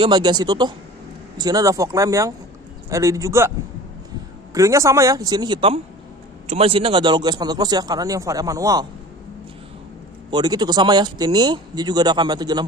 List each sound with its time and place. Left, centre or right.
0.0 s speech: centre
4.6 s speech: centre
10.3 s speech: centre